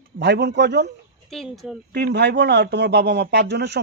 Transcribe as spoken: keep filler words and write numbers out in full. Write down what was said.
ভাই বোন কজন? তিনজন। তিন ভাই বোন আর তোমার বাবা মা, পাঁচজনের।